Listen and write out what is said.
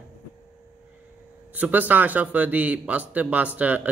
Superstar Chauffeur D Buster Buster.